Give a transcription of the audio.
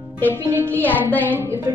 Definitely at the end, if